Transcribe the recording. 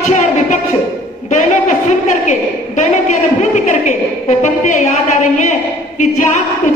और विपक्ष दोनों को सुन करके, दोनों की अनुभूति करके वो पंक्तियां याद आ रही हैं कि जाग।